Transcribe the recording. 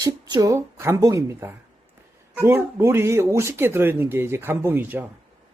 10주 감봉입니다. 롤이 50개 들어있는 게 이제 감봉이죠.